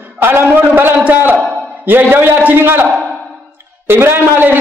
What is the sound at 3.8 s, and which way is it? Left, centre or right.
Speech, right.